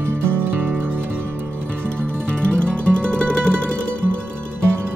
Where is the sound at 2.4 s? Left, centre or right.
Left.